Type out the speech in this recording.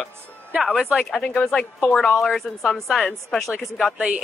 Yeah, it was like, I think it was like $4 and some cents, especially because we got the